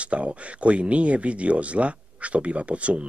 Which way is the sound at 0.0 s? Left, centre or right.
Right.